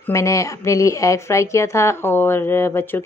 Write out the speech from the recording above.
मैंने अपने लिए एग फ्राई किया था और बच्चों।